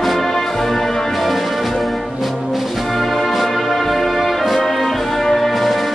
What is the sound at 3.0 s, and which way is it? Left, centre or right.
Music, centre.